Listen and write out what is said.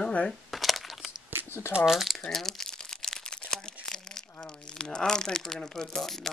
Okay. It's a tar, Trana. Tar Trana. I don't even know. I don't think we're going to put the